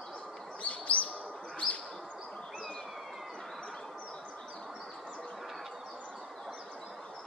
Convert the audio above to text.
(no speech)